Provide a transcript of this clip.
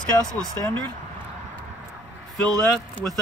Castle is standard. Fill that with